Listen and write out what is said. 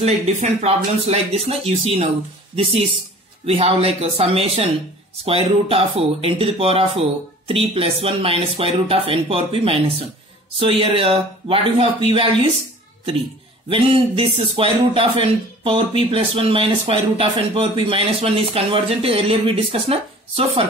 Like different problems like this now you see now this is we have like a summation square root of n to the power of 3 plus 1 minus square root of n power p minus 1. So here what you have p value is 3. When this square root of n power p plus 1 minus square root of n power p minus 1 is convergent, earlier we discussed now. So for